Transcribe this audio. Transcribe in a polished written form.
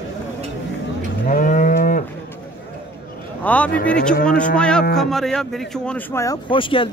Abi bir iki konuşma yap kameraya, bir iki konuşma yap. Hoş geldin.